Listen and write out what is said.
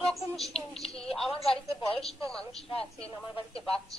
রকম শুনছি, আমার বাড়িতে বয়স্ক মানুষরা আছেন, আমার বাড়িতে বাচ্চা।